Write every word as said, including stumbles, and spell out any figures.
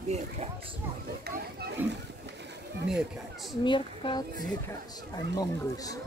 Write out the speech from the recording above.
Meerkats. Meerkats. Meerkats. Meerkats and mongoose.